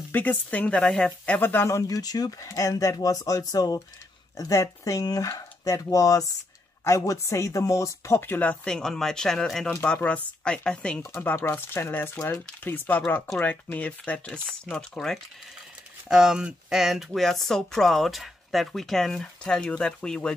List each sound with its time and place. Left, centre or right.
0.1 s speech: left
1.4 s speech: left
1.7 s speech: left
4.4 s speech: left
6.8 s speech: left
8.6 s speech: centre
10.0 s speech: centre
11.4 s speech: left; by 15.1 s centre
16.1 s speech: centre